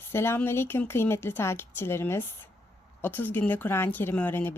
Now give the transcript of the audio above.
Selamünaleyküm kıymetli takipçilerimiz. 30 günde Kur'an-ı Kerim öğrenebilirsiniz.